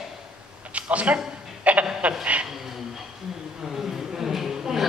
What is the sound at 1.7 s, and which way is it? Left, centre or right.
Speech, right.